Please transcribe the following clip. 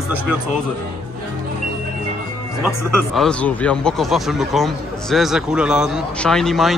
Das Spiel zu Hause. Was machst du das? Also, wir haben Bock auf Waffeln bekommen. Sehr, sehr cooler Laden. Shiny Mine.